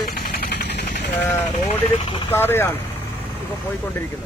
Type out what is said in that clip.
റോഡിൽ കുത്താതെയാണ് ഇപ്പോൾ പോയിക്കൊണ്ടിരിക്കുന്നത്.